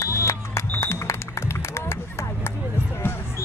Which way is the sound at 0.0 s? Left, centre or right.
Left.